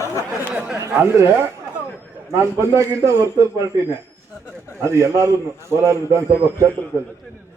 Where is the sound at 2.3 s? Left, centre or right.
Right.